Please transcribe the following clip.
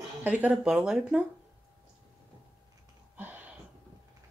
Have you got a bottle opener?